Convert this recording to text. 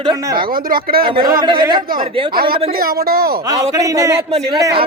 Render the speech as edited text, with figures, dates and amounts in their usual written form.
భగవంతుడు ఒక్కడే. మేము ఒక్కడే కదా? మరి దేవతలు ఎంతమంది? ఆ ఒక్కడే ఎవడు? ఆ ఒక్కడు పరమాత్మ నిరాకారుడు.